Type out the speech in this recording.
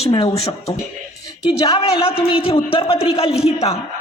मिळवू शकतो की ज्या वेळेला तुम्ही इथे उत्तरपत्रिका लिहिता.